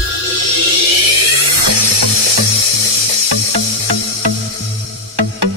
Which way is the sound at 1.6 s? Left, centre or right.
Right.